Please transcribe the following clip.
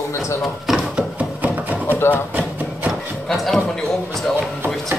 Oben jetzt ja noch. Und da. Kannst einmal von hier oben bis da unten durchziehen.